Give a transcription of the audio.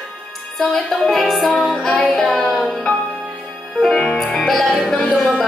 So itong next song ay malapit nang lumabas.